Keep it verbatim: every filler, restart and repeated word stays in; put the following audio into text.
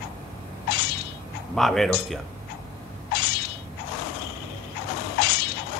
Va a ver, hostia.